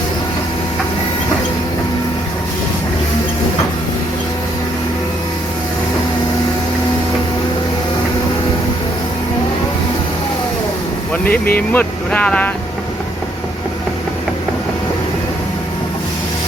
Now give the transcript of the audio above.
วันนี้มีมืดดูท่าแล้ว